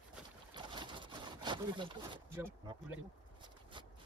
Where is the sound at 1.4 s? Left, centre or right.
Centre.